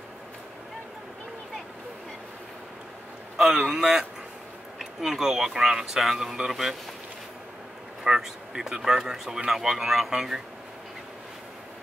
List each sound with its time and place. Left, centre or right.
3.6 s speech: centre
8.0 s speech: centre